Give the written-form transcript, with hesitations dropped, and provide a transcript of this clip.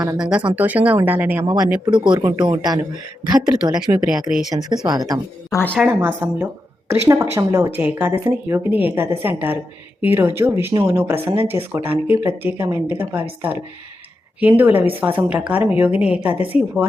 ఆనందంగా సంతోషంగా ఉండాలని అమ్మవారిని ఎప్పుడూ కోరుకుంటూ ఉంటాను. ధాత్రితో లక్ష్మీప్రియ క్రియేషన్స్కి స్వాగతం. ఆషాఢ మాసంలో కృష్ణపక్షంలో వచ్చే ఏకాదశిని యోగిని ఏకాదశి అంటారు. ఈరోజు విష్ణువును ప్రసన్నం చేసుకోవటానికి ప్రత్యేకమైనదిగా భావిస్తారు. హిందువుల విశ్వాసం ప్రకారం యోగిని ఏకాదశి ఉపవాస.